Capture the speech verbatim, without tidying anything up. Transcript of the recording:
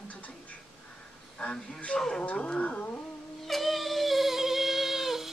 To teach, and you something to learn.